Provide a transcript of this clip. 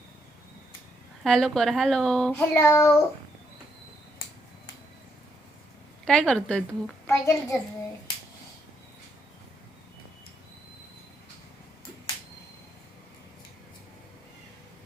Hello कर, hello. Hello. काय करतोय तू? पजल करतोय.